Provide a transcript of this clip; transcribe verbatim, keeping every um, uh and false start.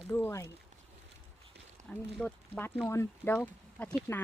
ด้วย อันนี้รถบัสนอนเดี๋ยวอาทิตย์หน้า